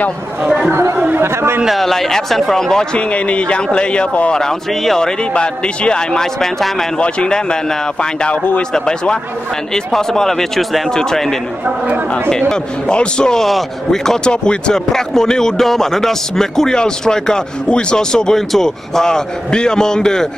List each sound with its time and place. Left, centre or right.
0.4 s speech: centre
1.1 s speech: right
1.7 s speech: centre; by 4.3 s left
4.3 s a man's voice: centre